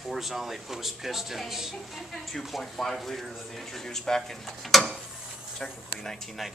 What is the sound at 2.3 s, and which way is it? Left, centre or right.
Speech, centre.